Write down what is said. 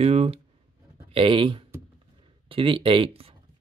2a to the eighth.